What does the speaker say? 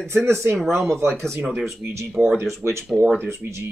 It's in the same realm of like, because, you know, there's Ouija board, there's witch board, there's Ouija.